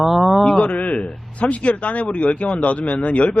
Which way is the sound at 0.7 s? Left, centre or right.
Left.